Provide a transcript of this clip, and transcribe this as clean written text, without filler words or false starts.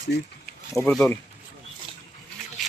উপরে তোল।